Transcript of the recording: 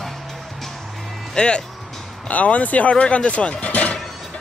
Hey, I want to see hard work on this one.